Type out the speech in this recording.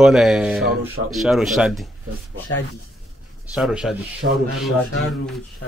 Called Sharo Shadi. Shadi. Sharo Shadi. Sharo Shadi.